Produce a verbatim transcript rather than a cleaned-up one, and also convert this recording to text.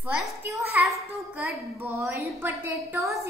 First you have to cut boiled potatoes.